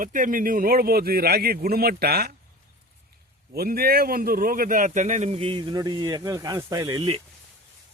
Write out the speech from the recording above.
ಮತ್ತೆ ನೀವು ನೋಡ್ಬೋದು ಈ ರಾಗಿ ಗುಣಮಟ್ಟ. ಒಂದೇ ಒಂದು ರೋಗದ ತಣೆ ನಿಮಗೆ ಇದು ನೋಡಿ ಈ ಎಕರೆಯಲ್ಲಿ ಕಾಣಿಸ್ತಾ ಇಲ್ಲ ಎಲ್ಲಿ.